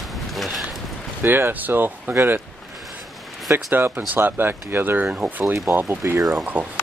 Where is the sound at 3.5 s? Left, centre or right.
Right.